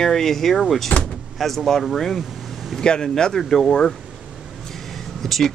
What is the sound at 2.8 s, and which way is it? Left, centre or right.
Speech, centre.